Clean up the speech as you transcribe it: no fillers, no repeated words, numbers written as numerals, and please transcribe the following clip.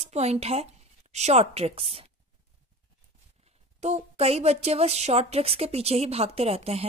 Point है short tricks. तो कई बच्चे बस शॉर्ट ट्रिक्स के पीछे ही भागते रहते हैं।